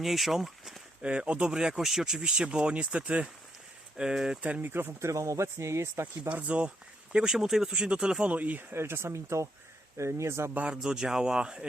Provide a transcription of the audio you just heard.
Mniejszą, o dobrej jakości oczywiście, bo niestety ten mikrofon, który mam obecnie, jest taki bardzo... Jego się montuje bezpośrednio do telefonu i czasami to nie za bardzo działa.